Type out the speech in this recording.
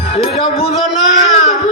এটা বুঝো না।